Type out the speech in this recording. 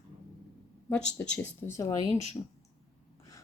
Бачите, чисто взяла іншу.